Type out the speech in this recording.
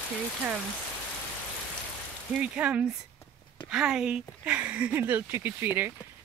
Here he comes. Here he comes. Hi, little trick-or-treater.